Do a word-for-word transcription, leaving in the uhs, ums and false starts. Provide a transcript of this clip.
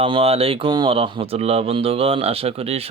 আসসালামু আলাইকুম রহমতুল্লাহ। বন্ধুগণ, আশা করি।